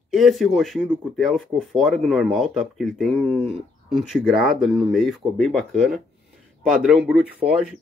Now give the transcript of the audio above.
Esse roxinho do cutelo ficou fora do normal, tá? Porque ele tem um tigrado ali no meio, ficou bem bacana. Padrão Brute Forge.